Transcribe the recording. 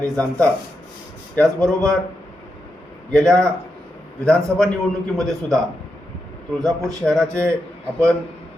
जाणता. त्याचबरोबर गेल्या विधानसभा निवडणुकीमध्ये सुद्धा तुळजापूर शहराचे आपण.